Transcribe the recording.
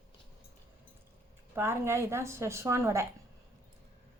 பாருங்கள், இதுதான் ஷெஸ்வான் வடை.